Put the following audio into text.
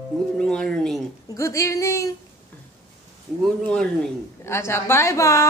Good morning. Good evening. Good morning. अच्छा, bye bye.